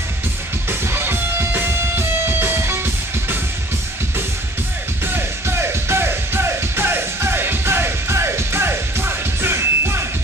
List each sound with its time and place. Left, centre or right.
0.7 s music: right
5.0 s music: right